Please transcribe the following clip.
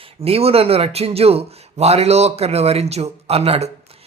నీవు నన్ను రక్షించు, వారిలో ఒక్కరిని వరించు అన్నాడు.